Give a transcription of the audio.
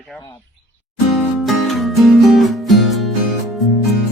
ครับ